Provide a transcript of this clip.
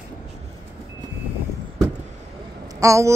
All